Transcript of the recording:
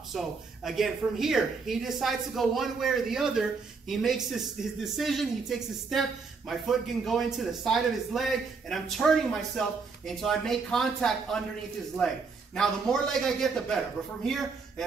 So again, from here, he decides to go one way or the other. He makes his decision, he takes a step. My foot can go into the side of his leg, and I'm turning myself until I make contact underneath his leg. Now, the more leg I get, the better. But from here,